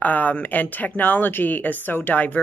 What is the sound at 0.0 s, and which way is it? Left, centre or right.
Speech, left.